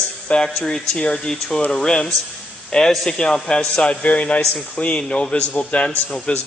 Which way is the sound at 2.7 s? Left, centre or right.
Centre.